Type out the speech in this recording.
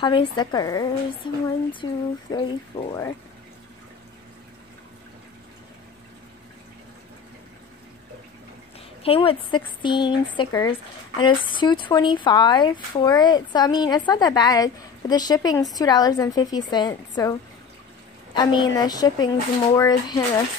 How many stickers? 1, 2, 3, 4. Came with 16 stickers, and it's $2.25 for it. So I mean, it's not that bad, but the shipping's $2.50. So I mean, the shipping's more than the